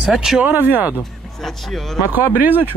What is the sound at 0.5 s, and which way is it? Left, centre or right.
Speech, right.